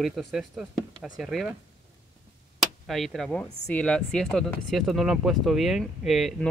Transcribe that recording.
Estos hacia arriba. Ahí trabó. Si esto no lo han puesto bien, no.